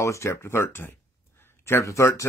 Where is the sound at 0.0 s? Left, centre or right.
Left.